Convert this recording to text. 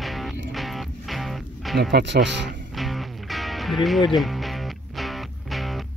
На подсос. Переводим.